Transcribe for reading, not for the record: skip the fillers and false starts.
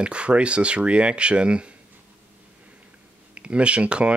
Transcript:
Crisis Reaction Mission.